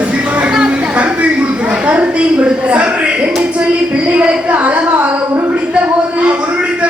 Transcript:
கருத்தையும் கொடுக்கிறார். கருத்தையும் கொடுக்கிறார் என்று சொல்லி பிள்ளைகளுக்கு அழகாக உருப்பிடித்த போது. உருவிடித்த.